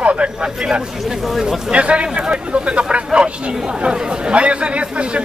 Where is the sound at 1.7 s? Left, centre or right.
Right.